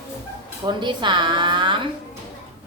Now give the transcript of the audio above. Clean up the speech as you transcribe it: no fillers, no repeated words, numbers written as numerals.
คนที่สาม